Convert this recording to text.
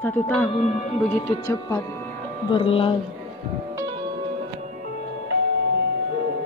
Satu tahun begitu cepat berlalu.